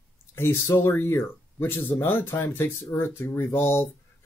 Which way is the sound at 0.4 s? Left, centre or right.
Left.